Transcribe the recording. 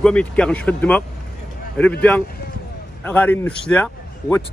Wami tekkaɣ nec xeddmeɣ, rebda ɣari nnefs da, wa.